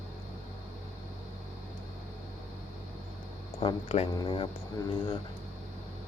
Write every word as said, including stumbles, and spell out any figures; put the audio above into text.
ความแกร่งนะครับของเนื้อ